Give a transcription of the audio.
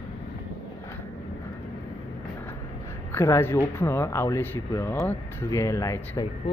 Garage opener outlet이 있고요. 두 개의 light가 있고.